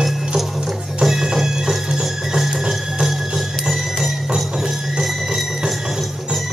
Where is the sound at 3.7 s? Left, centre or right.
Centre.